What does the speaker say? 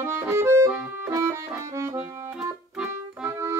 (no speech)